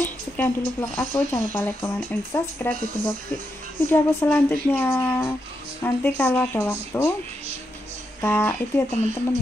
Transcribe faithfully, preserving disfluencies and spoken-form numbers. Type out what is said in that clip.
Sekian dulu vlog aku, jangan lupa like, comment, and subscribe. Ditunggu video aku selanjutnya. Nanti kalau ada waktu tak itu ya teman-teman.